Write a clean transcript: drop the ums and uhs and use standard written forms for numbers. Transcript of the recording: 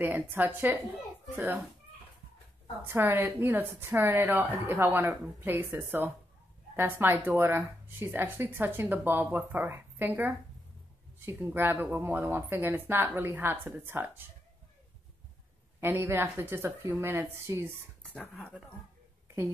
There and touch it to turn it, you know, to turn it off if I want to replace it. So that's my daughter. She's actually touching the bulb with her finger. She can grab it with more than one finger, and it's not really hot to the touch. And even after just a few minutes, it's not hot at all. Can